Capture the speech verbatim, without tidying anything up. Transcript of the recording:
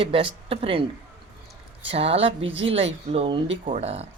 Best friend. చాలా busy లైఫ్లో ఉండి కూడా.